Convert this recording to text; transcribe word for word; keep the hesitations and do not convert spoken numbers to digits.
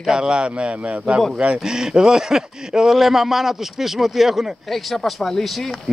Καλά, ναι, ναι, τα Λοιπόν. έχω κάνει. Εδώ, εδώ λέμε αμά να τους πείσουμε ότι έχουν. Έχεις απασφαλίσει.